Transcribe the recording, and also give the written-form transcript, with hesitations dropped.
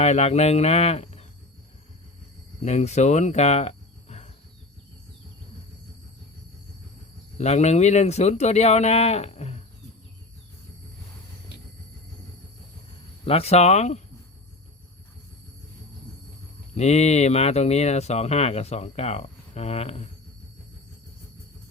หลักหนึ่งนะ10กับ หลักหนึ่งมี10ตัวเดียวนะ หลักสอง นี่มาตรงนี้นะ25กับ29ฮะ